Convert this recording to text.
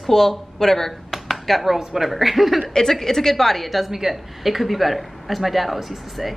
Cool, whatever. Got rolls, whatever. It's a good body, it does me good. It could be better, as my dad always used to say.